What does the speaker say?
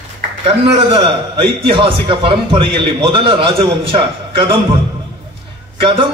ಕನ್ನಡದ ಐತಿಹಾಸಿಕ ಪರಂಪರೆಯಲ್ಲಿ ಮೊದಲ ರಾಜವಂಶ ಕದಂಬರು.